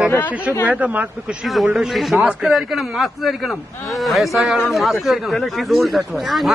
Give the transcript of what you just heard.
She should wear the mask because she's older. She should mask ധരിക്കണം, mask ധരിക്കണം. വയസ്സായ ആളോട് mask ധരിക്കണം. Tell her she's old, that's why.